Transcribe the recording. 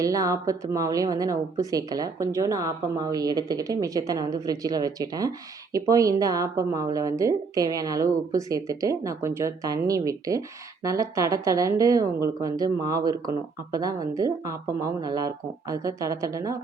எல்லா ஆப்பத்து மாவுலேயும் வந்து நான் உப்பு சேர்க்கலை. கொஞ்சோண்டு ஆப்ப மாவு எடுத்துக்கிட்டு மிச்சத்தை நான் வந்து ஃப்ரிட்ஜில் வச்சுட்டேன். இப்போது இந்த ஆப்ப மாவில் வந்து தேவையான அளவு உப்பு சேர்த்துட்டு நான் கொஞ்சம் தண்ணி விட்டு நல்லா தட தடண்டு உங்களுக்கு வந்து மாவு இருக்கணும். அப்போ தான் வந்து ஆப்ப மாவு நல்லாயிருக்கும். அதுக்காக தட தடனா.